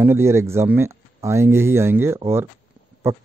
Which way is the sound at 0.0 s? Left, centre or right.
Centre.